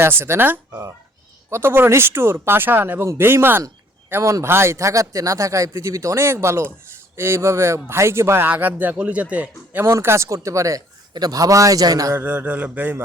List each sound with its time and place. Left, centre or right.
0.0 s a man's voice: right
4.2 s a man's voice: right
4.4 s a man's voice: right
9.8 s speech: right
11.1 s a man's voice: right
12.1 s a man's voice: right